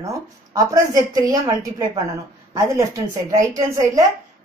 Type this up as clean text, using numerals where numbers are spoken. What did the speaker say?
அப்புறம் Z3 multiply பண்ணணும். அது left hand side. Right hand சைடில்.